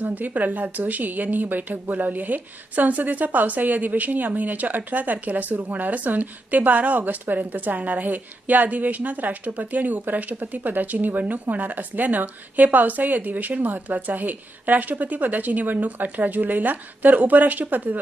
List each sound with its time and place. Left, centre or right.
0.0 s a woman's voice: right